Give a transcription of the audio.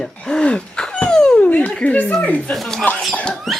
Кульки! Електризуються до мене.